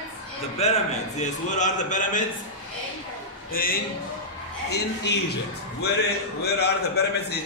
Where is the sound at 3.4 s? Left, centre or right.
Left.